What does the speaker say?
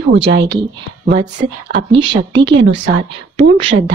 हो जाएगी। वत्स, अपनी शक्ति के अनुसार पूर्ण श्रद्धा।